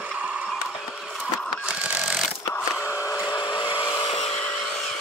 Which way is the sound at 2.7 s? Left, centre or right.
Right.